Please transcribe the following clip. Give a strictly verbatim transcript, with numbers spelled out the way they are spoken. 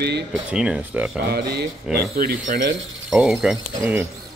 Patina and stuff, huh? Yeah. Body, like three D printed. Oh, okay. Yeah.